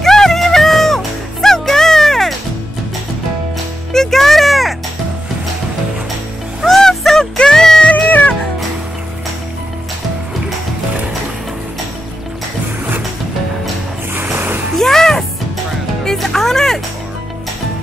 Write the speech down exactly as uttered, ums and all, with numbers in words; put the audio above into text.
Good, Hero! So good! You got it! Oh, so good, Hero! Yes! It's on it!